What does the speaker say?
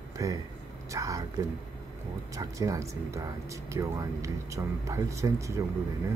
옆에 작은, 작진 않습니다. 직경 한 1.8cm 정도 되는.